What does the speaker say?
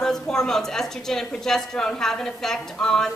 Those hormones, estrogen and progesterone, have an effect on